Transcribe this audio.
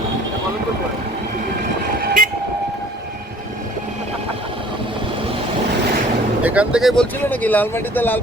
এখান থেকেই বলছিল নাকি লালমাটিতে লাল।